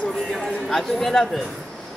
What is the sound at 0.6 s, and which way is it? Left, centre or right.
Speech, centre.